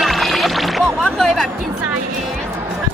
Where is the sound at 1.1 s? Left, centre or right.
Centre.